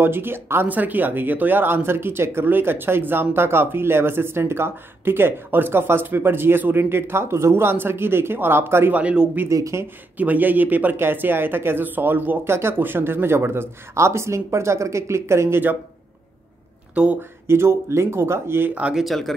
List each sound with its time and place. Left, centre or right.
0.0 s speech: right
8.9 s speech: centre
9.5 s speech: right
10.1 s speech: right
16.9 s speech: centre
17.5 s speech: right
18.8 s speech: centre
19.0 s speech: centre